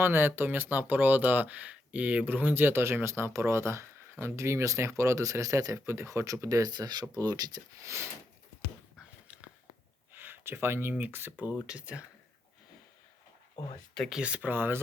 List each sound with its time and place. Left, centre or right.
0.0 s speech: right
6.6 s speech: right
9.2 s a sound: right
10.9 s speech: right
14.1 s speech: centre
14.5 s speech: right